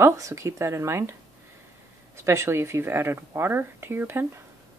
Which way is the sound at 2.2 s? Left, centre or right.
Right.